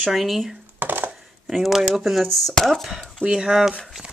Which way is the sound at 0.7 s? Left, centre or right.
Right.